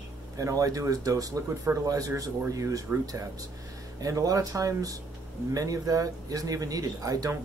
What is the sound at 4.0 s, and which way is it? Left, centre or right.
Speech, right.